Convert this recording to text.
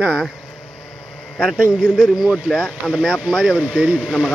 கரெக்டாக இங்கிருந்து ரிமோட்டில் அந்த மேப் மாதிரி அவருக்கு தெரியுது. நம்ம.